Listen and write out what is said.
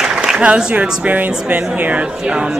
How's your experience been here?